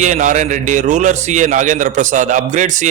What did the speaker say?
Narayana Reddy, rural CI Nagendra Prasad, upgrade CI.